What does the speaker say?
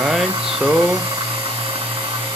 Right, so.